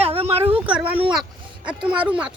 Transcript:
હવે મારું શું કરવાનું? આ તો મારું માથું.